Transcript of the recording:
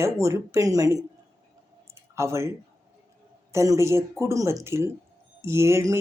ஒரு பெண்மணி. அவள் தன்னுடைய குடும்பத்தில் ஏழ்மை.